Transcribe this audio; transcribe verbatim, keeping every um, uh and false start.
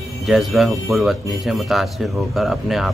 जज़्बा हुब्बुल वतनी से मुतासिर होकर अपने आप।